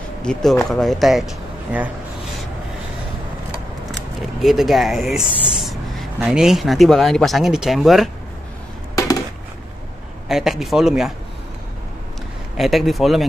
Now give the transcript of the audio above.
Gitu kalau Aitech ya. Kayak gitu guys. Nah ini nanti bakalan dipasangin di chamber Aitech di volume ya. Aitech di volume yang